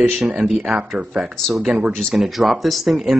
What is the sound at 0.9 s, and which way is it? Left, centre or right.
Speech, centre.